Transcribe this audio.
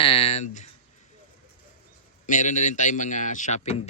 And meron na rin tayong mga shopping.